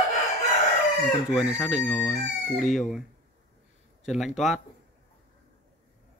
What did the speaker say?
Con ruồi này xác định rồi, cụ đi rồi. Chân lạnh toát.